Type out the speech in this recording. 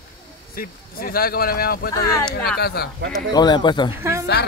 Sí, sí, ¿sabe cómo le habíamos puesto ahí en la casa? ¿Cómo le han puesto? Bizarro.